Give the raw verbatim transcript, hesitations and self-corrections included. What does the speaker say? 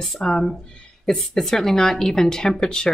Um, it's, it's certainly not even temperature.